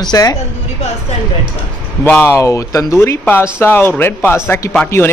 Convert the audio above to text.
सा है? Tandoori pasta and red pasta. Wow, tandoori pasta और रेड पास्ता की पार्टी होने।